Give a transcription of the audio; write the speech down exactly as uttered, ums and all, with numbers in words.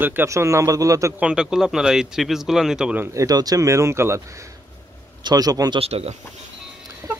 Caption নাম্বারগুলোতে contact করলে আপনারা এই থ্রি পিসগুলো নিতে পারবেন। এটা হচ্ছে মেরুন কালার, ছয়শো পঞ্চাশ টাকা।